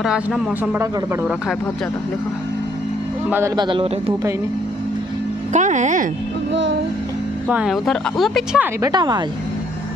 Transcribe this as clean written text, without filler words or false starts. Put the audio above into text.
और आज ना मौसम बड़ा गड़बड़ हो रखा है बहुत ज़्यादा, देखो बादल बादल हो रहे, धूप है ही नहीं। कहाँ है? वहाँ है, उधर उधर पीछे आ रही बेटा आवाज़।